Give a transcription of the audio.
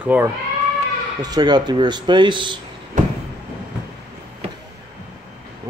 Car. Let's check out the rear space.